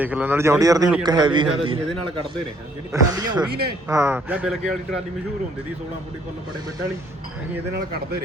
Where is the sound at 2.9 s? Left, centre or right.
Centre.